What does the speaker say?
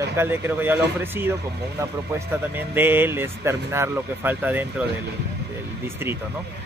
El alcalde creo que ya lo ha ofrecido como una propuesta también de él, es terminar lo que falta dentro del distrito, ¿no?